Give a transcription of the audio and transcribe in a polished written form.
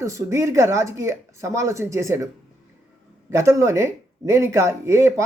సుదీర్ఘ రాజకీయ సమాలోచన చేశాడు. గతంలోనే నేను ఇక ఏ